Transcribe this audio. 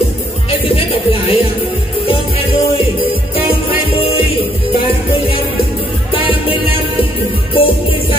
Em xin phép đọc lại ạ. Con 20, con 20, 35, 35, 46.